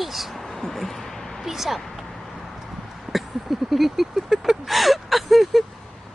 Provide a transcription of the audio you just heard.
Peace. Peace out.